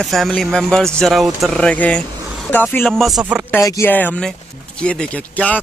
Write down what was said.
Family members जरा उतर रहे हैं। काफी लंबा सफर तय किया है हमने। ये देखिए क्या।